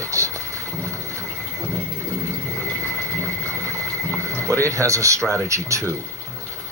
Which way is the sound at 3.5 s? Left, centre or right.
Right.